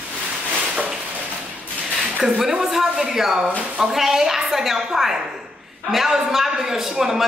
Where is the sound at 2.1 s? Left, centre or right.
Centre.